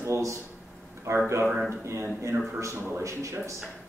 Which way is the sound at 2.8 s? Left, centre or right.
Right.